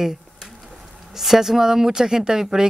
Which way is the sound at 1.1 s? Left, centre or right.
Centre.